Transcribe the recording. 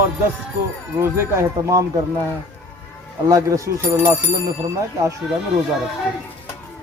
और 10 को रोज़े का एहतमाम करना है। अल्लाह के रसूल सल्लल्लाहु अलैहि वसल्लम ने फरमाया कि आशूरा में रोज़ा रखो।